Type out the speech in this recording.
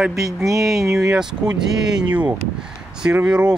Обеднению и оскудению серверов.